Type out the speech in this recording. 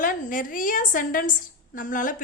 நிறைய சென்டென்ஸ் நம்மளால்.